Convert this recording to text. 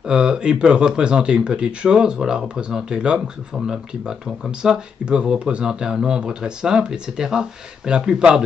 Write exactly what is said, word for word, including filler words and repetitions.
Euh, ils peuvent représenter une petite chose, voilà, représenter l'homme sous forme d'un petit bâton comme ça. Ils peuvent représenter un nombre très simple, et cetera. Mais la plupart